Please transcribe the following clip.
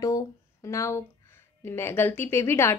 ना वो, मैं गलती पे भी डांटो।